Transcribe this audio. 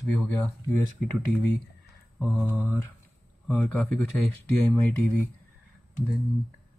भी हो गया, USB to TV और काफ़ी कुछ है, HDMI TV, then.